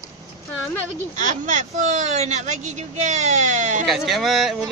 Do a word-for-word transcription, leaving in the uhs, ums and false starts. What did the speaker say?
Ha, Ahmad bagi. Ahmad pun nak bagi juga. Buka sikit, Ahmad.